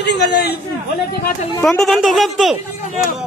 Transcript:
Pump बंद होगा अब तो।